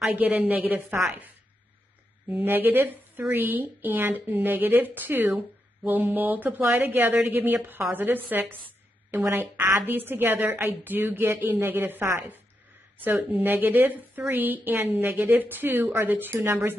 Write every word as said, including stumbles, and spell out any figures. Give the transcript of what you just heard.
I get a negative five. Negative three and negative two will multiply together to give me a positive six. And when I add these together, I do get a negative five. So negative three and negative two are the two numbers.